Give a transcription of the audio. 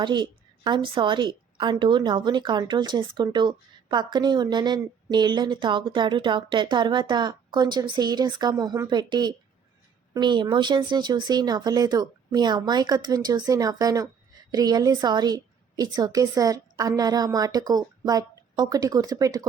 Sorry, I'm sorry అంటూ నవ్వుని control చేసుకుంటూ పక్కనే ఉన్న నీళ్లను తాగుతాడు డాక్టర్. తర్వాత కొంచెం సీరియస్గా మొహం పెట్టి, మీ ఎమోషన్స్ని చూసి నవ్వలేదు, మీ అమాయకత్వం చూసి నవ్వాను. Really sorry. It's okay sir అన్నారు ఆ మాటకు. బట్ ఒకటి గుర్తుపెట్టుకో.